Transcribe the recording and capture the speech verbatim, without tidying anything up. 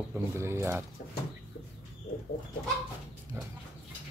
Belum dilihat.